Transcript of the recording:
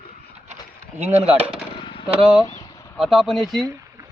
हिंगणघाट. तर आता आपण याची